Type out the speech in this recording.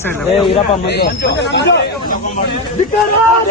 ಏ ಇರಪ್ಪ ಮುಂದೆ.